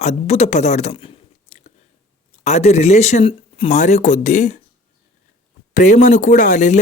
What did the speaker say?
అద్భుత పదార్థం. అది రిలేషన్ మారే కొద్దీ ప్రేమను కూడా ఆ.